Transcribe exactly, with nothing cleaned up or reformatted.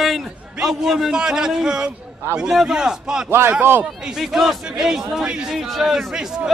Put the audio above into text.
A woman caliph. Never. Why, Bob? Because Islam teaches.